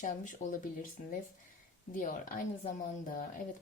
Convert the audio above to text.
Olabilirsiniz diyor. Aynı zamanda evet.